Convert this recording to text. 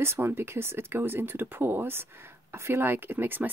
This one, because it goes into the pores, I feel like it makes my